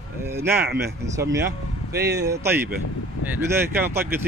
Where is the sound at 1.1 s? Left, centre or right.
Centre.